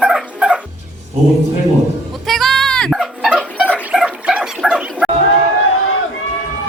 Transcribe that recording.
오태곤. 오태곤!